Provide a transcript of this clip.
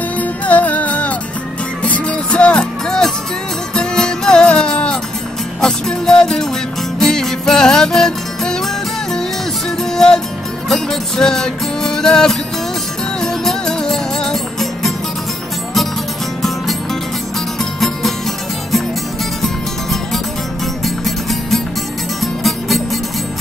Lqima, isem-is nas di lqima. Asmi llan wid ifehmen d wid ara yeslen, xedmet seg wul akked s terma.